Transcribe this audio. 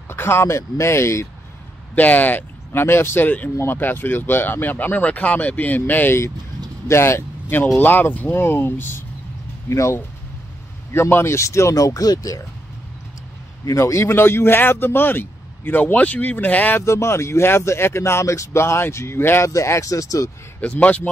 A comment made that, and I may have said it in one of my past videos, but I mean, I remember a comment being made that in a lot of rooms, you know, your money is still no good there. You know, even though you have the money, you know, once you even have the money, you have the economics behind you, you have the access to as much money.